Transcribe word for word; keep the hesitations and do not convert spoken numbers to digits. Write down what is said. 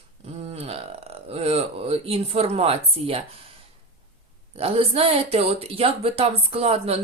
м, е, інформація. Але знаєте, от як би там складно.